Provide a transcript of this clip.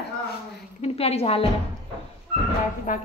कितनी प्यारी झालर है। बाकी।